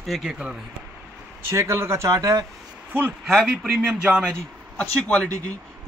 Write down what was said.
एक ये कलर रहेगा, 6 कलर का चार्ट है, full heavy premium जाम है जी, अच्छी क्वालिटी की।